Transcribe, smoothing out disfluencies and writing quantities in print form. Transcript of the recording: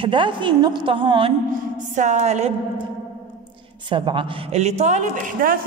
إحداثي النقطة هون سالب 7. اللي طالب إحداثي.